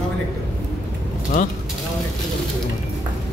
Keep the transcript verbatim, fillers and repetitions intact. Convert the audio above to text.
हाँ।